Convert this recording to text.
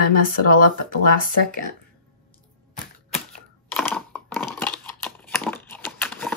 I mess it all up at the last second.